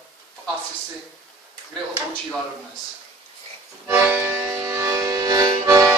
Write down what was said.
v Assisi, kde odpočívá dodnes.